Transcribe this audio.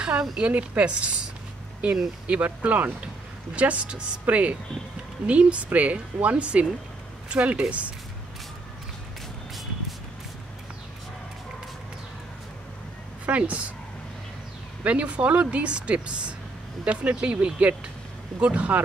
Have any pests in your plant, just spray neem spray once in 12 days. Friends, when you follow these tips, definitely you will get good harvest.